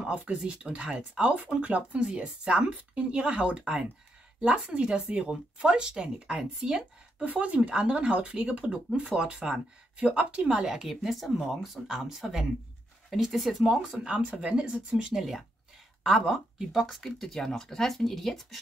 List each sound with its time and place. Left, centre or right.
0.1 s speech: right
1.2 s a woman's voice: right
10.8 s speech: centre
13.9 s speech: right
15.1 s speech: centre